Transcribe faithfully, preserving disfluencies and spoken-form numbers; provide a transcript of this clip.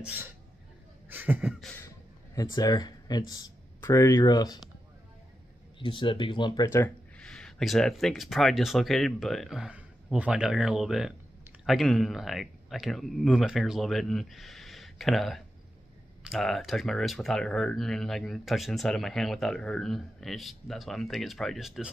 It's, it's there. It's pretty rough. You can see that big lump right there. Like I said, I think it's probably dislocated, but we'll find out here in a little bit. I can I, I can move my fingers a little bit and kinda uh, touch my wrist without it hurting, and I can touch the inside of my hand without it hurting. It's, that's why I'm thinking it's probably just dislocated.